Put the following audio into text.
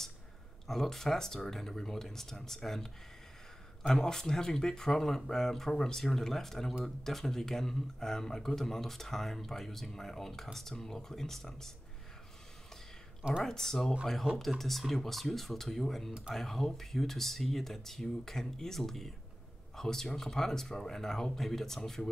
A lot faster than the remote instance, and I'm often having big programs here on the left, and I will definitely gain a good amount of time by using my own custom local instance. Alright, so I hope that this video was useful to you, and I hope you to see that you can easily host your own Compile Explorer, and I hope maybe that some of you